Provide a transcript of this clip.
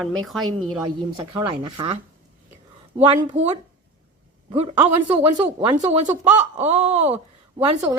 ไม่ค่อยมีรอยยิ้มสักเท่าไหร่นะคะ วันพุธ พุธเอาวันศุกร์วันศุกร์วันศุกร์วันศุกร์เปาะโอ้ วันศุกร์